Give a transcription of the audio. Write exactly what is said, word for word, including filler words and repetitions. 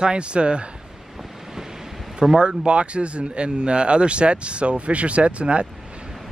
Signs to, for Martin boxes and, and uh, other sets, so Fisher sets and that.